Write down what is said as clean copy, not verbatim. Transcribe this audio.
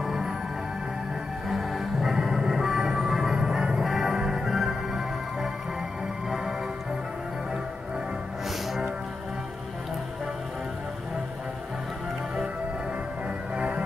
(no speech)